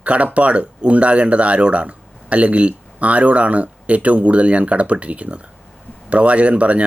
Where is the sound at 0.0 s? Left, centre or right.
Right.